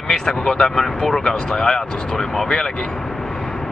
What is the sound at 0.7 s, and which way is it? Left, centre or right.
Speech, centre.